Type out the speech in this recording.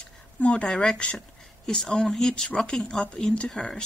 More direction, his own hips rocking up into hers.